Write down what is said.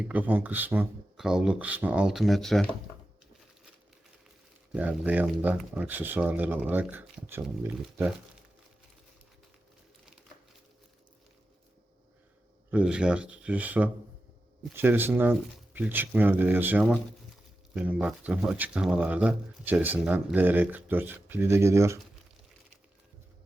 Mikrofon kısmı, kablo kısmı 6 metre. Diğer de yanında aksesuarları olarak açalım birlikte. Rüzgar tutucusu. İçerisinden pil çıkmıyor diye yazıyor ama benim baktığım açıklamalarda içerisinden LR44 pili de geliyor.